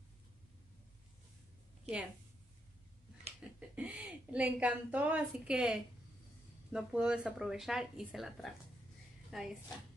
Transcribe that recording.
¿Quién? Le encantó, así que no pudo desaprovechar y se la trajo. Ahí está.